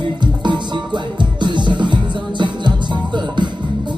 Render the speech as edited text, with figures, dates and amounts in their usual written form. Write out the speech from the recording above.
不会奇怪，只想营造紧张气氛。